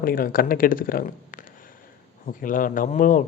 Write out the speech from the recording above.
பண்ணிக்கிறாங்க, கண்ணை கெடுத்துக்கிறாங்க. ஓகேங்களா? நம்மளும்.